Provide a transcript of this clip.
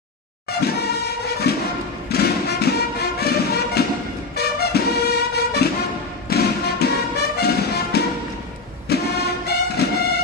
(no speech)